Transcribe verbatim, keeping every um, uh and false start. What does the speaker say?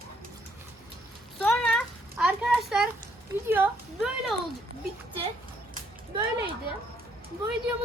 Sonra arkadaşlar video böyle oldu, bitti. Böyleydi. Bu videomuz.